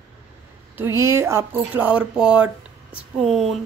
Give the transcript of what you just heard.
तो ये आपको flower pot, spoon.